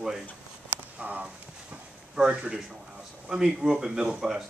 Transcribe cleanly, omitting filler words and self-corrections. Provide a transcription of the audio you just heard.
Very traditional household. I mean, he grew up in middle class.